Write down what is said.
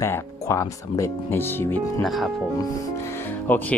แบบความสำเร็จในชีวิตนะครับผม โอเค